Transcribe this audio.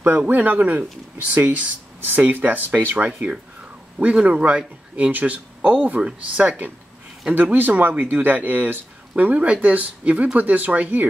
But we're not going to save that space right here. We're going to write inches over second. And the reason why we do that is when we write this, if we put this right here,